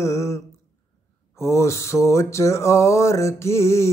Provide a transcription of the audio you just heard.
हो सोच और की।